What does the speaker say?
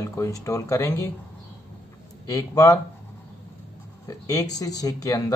को इंस्टॉल करेंगे एक बार, फिर 1 से 6 के अंदर।